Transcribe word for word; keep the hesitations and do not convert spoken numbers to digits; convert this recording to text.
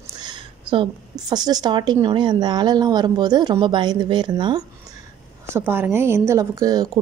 So first ஸ்டார்டிங்னோடனே அந்த அலைலாம் வரும்போது ரொம்ப பயந்து போய் இருந்தான். ஸோ பாருங்கள் எந்த அளவுக்கு.